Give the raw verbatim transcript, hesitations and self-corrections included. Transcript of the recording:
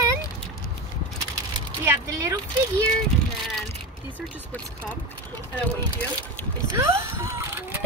We have the little figure. And then these are just what's called. And then what you do is